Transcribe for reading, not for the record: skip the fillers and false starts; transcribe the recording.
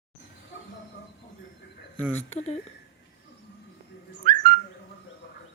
వస్తలే.